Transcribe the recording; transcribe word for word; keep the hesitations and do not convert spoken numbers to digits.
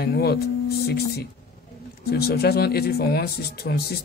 what? sixty. So you subtract one eighty from one sixty from sixty.